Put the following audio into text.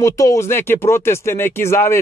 To uz neke proteste, neki.